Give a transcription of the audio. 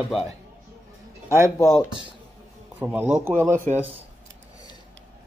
I buy? I bought from my local LFS.